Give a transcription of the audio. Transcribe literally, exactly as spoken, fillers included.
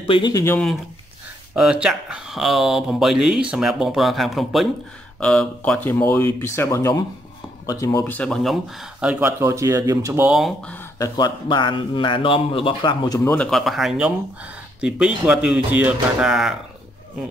ពីរនេះគឺខ្ញុំចាក់ប្រាំបីលីសម្រាប់បងប្រុសខាងភ្នំពេញ គាត់ជាមួយពិសេសរបស់ខ្ញុំ គាត់ជាមួយពិសេសរបស់ខ្ញុំ ហើយគាត់ក៏ជារៀមច្បងដែលគាត់បានណែនាំរបស់ខ្លះមួយចំនួនដែលគាត់បង្ហាញខ្ញុំ។ ទីពីរ គាត់គឺជាគេថា